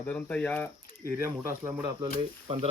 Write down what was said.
साधारणतः या एरिया मोठा असल्यामुळे आपल्याला 15.